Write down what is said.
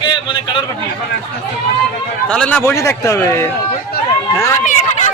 তাহলে না বসে থাকতে হবে। হ্যাঁ।